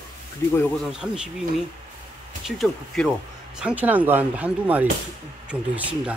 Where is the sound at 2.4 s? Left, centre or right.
Centre.